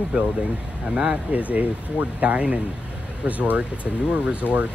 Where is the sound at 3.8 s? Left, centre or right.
Left.